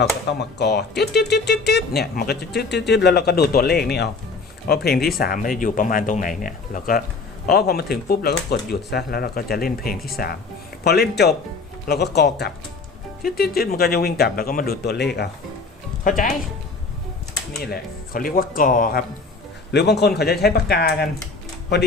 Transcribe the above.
เราก็ต้องมากอจึ๊ดจึ๊ดจึ๊ดจึ๊ดจึ๊ดเนี่ยมันก็จะจึ๊ดจึ๊ดจึ๊ดแล้วเราก็ดูตัวเลขนี่เอาว่าเพลงที่3มันจะอยู่ประมาณตรงไหนเนี่ยเราก็อ๋อพอมาถึงปุ๊บเราก็กดหยุดซะแล้วเราก็จะเล่นเพลงที่3พอเล่นจบเราก็กอกลับ จึ๊ดจึ๊ดจึ๊ดมันก็จะวิ่งกลับเราก็มาดูตัวเลขเอา เข้าใจ นี่แหละเขาเรียกว่ากอครับ หรือบางคนเขาจะใช้ปากกากัน